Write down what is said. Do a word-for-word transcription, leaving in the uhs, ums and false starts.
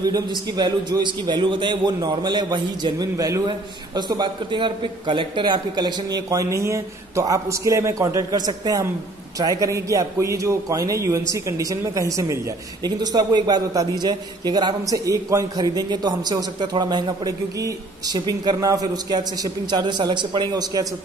Video में जिसकी value जो इसकी वैल्यू बताई वो नॉर्मल है, वही जेन्युइन वैल्यू है। और दोस्तों बात करते हैं, अगर आप कलेक्टर है, आपके कलेक्शन में ये कॉइन नहीं है तो आप उसके लिए हमें कॉन्टैक्ट कर सकते हैं। हम ट्राई करेंगे कि आपको ये जो कॉइन है यूएनसी कंडीशन में कहीं से मिल जाए। लेकिन दोस्तों आपको एक बात बता दी जाए कि अगर आप हमसे एक कॉइन खरीदेंगे तो हमसे हो सकता है थोड़ा महंगा पड़े, क्योंकि शिपिंग करना, फिर उसके बाद से शिपिंग चार्जेस अलग से पड़ेंगे, उसके बाद।